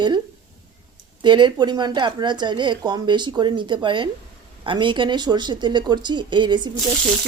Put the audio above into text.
তেলের পরিমাণটা আপনারা চাইলে কম বেশি করে নিতে পারেন। আমি এখানে সর্ষের তেলে করছি। এই রেসিপিটা সর্ষে।